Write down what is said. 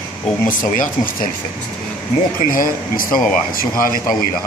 ومستويات مختلفة، مو كلها مستوى واحد. شوف هذه طويلة.